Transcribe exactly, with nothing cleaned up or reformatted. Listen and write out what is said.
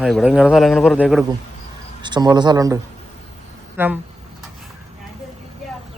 ഇവിടെ ഇങ്ങനെ സ്ഥലങ്ങൾ വെറുതെ കിടക്കും. ഇഷ്ടംപോലെ സ്ഥലമുണ്ട്.